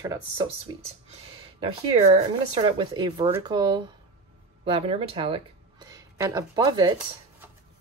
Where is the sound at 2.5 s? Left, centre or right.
Centre.